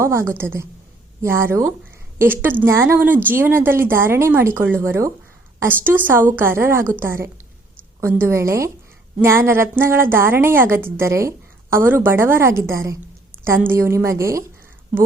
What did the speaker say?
ವಾಗುತ್ತದೆ. ಯಾರು ಎಷ್ಟು ಜ್ಞಾನವನ್ನು ಜೀವನದಲ್ಲಿ ಧಾರಣೆ ಮಾಡಿಕೊಳ್ಳುವರೋ ಅಷ್ಟು ಸಾಹುಕಾರರಾಗುತ್ತಾರೆ. ಒಂದು ವೇಳೆ ಜ್ಞಾನರತ್ನಗಳ ಧಾರಣೆಯಾಗದಿದ್ದರೆ ಅವರು ಬಡವರಾಗಿದ್ದಾರೆ. ತಂದೆಯು ನಿಮಗೆ.